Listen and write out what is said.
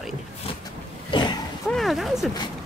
Wow, that was a